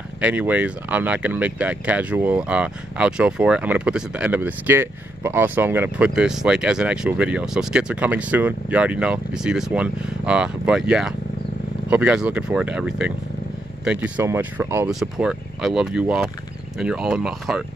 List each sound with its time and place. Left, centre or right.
0.2 s speech: centre